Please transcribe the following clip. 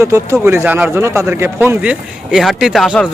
তথ্যগুলি জানার জন্য তাদেরকে ফোন দিয়ে এই হাটটিতে আসার।